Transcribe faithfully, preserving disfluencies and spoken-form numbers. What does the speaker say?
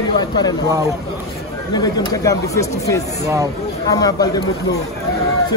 Waaj pare na. Waaw. Ña nga jëm ca Gambie face to face. Waaw. Ama Baldé, Modou Lo.